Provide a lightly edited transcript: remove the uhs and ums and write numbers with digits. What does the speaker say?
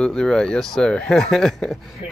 Absolutely right. Yes, sir.